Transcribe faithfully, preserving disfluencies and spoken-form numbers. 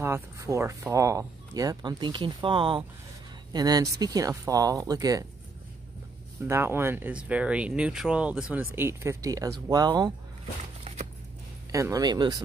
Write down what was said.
For fall. Yep, I'm thinking fall. And then speaking of fall, look at that one is very neutral. This one is eight fifty as well. And let me move some.